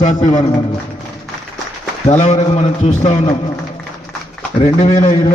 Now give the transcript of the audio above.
SRP 1 చాలా వరకు మనం చూస్తూ ఉన్నాం. 2020.